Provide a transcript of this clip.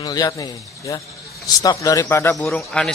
Lihat nih ya, stok daripada burung anis.